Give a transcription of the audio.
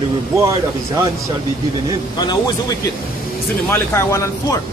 The reward of his hands shall be given him. And now who is the wicked? You see me, Malachi 1 and 4.